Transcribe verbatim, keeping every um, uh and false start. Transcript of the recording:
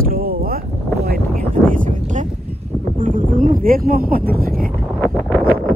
ஸ்லோவாக மூவ் ஆகிட்டுருக்கேன். அதே சமயத்தில் குளு குளு குளுன்னு வேகமாகவும் வந்துட்டுருக்கேன்.